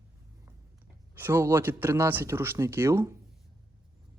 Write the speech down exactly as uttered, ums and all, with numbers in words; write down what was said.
Всього в лоті тринадцять рушників.